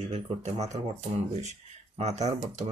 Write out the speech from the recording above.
বের করতে, মাতার বর্তমান বয়স, মাতার বর্তমান।